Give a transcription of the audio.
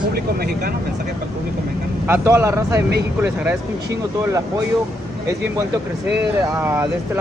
Público mexicano, mensaje para el público mexicano. A toda la raza de México les agradezco un chingo todo el apoyo. Es bien bonito crecer de este lado.